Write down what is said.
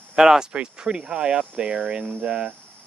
That osprey's pretty high up there, and